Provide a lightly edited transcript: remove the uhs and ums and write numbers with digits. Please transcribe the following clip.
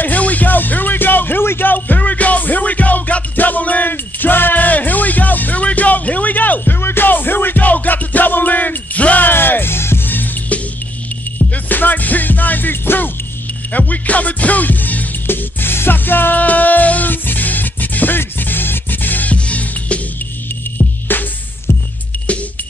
Here we go. Here we go. Here we go. Here we go. Here we go. Got the devil in drag. Here we go. Here we go. Here we go. Here we go. Here we go. Got the devil in drag. It's 1992, and we coming to you. Suckers. Peace.